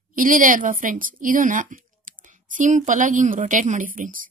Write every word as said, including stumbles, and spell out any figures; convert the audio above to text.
ಇಲ್ಲಿದೆ ಅಲ್ವಾ ಫ್ರೆಂಡ್ಸ್, ಇದನ್ನ ಸಿಂಪಲ್ ಆಗಿ ಹಿಂಗೆ ರೊಟೇಟ್ ಮಾಡಿ ಫ್ರೆಂಡ್ಸ್.